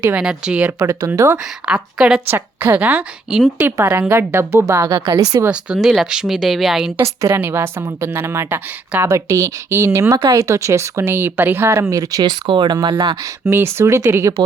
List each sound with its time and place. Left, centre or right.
0.2 s speech: centre
0.8 s speech: right
1.6 s speech: centre
2.3 s a woman's voice: right
3.6 s speech: right
4.9 s speech: right
5.5 s speech: centre
7.0 s speech: right
9.0 s speech: right
11.7 s speech: right
13.4 s speech: right